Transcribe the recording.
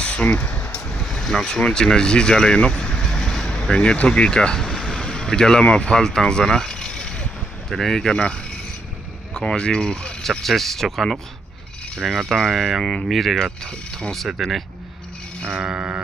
གསུམ་ནང་ཆུང་ཅིག་ན་བཞི་མཇལ་ལ་ཡིན་ནོག། ཏེ་ཉེ་ཐུག་གི་ཀ་རྒྱ་ལ་མ་ཕལ་བཏང་ཟ་ན། ཏེ་ནེ་ཨི་ཀ་ན་ཁོང་ཟིའུ་ཅག་ཅེས་ཅོ་ཁ་ནོག། ཏེ་ནེ་ང་ཏང་ཡང་མི་རེ་ག་མཐོང་སེ་ཏེ་ནེ་